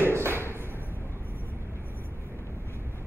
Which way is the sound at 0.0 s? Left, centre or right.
Right.